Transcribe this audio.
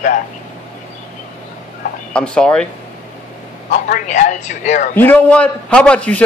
Back. I'm sorry? I'm bringing Attitude Era back. You know what? How about you shut